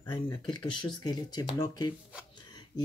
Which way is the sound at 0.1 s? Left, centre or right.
Centre.